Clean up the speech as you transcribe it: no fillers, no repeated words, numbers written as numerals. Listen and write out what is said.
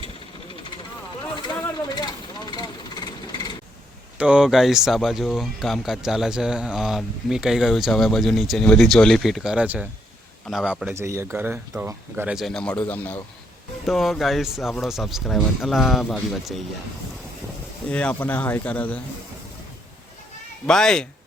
તો ગાઈસ, આ બાજુ કામકાજ ચાલે છે. મી કઈ ગયું છે, હવે બાજુ નીચેની બધી જોલી ફિટ કરે છે અને હવે આપણે જઈએ ઘરે. તો ઘરે જઈને મળું તમને હવે. તો ગાઈસ, આપણો સબસ્ક્રાઈબર અલા ભાભી વચ્ચે ગયા, એ આપણને હાઈ કરે છે. બાય.